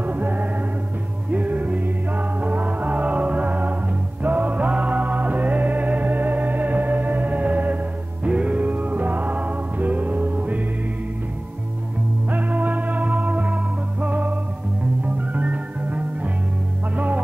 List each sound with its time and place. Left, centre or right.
0.0 s music: right
12.3 s music: right